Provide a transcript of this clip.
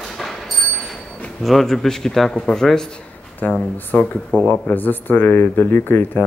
Žodžiu, biškį teko pažaist, ten visokių pull-up rezistoriai, dalykai, ten.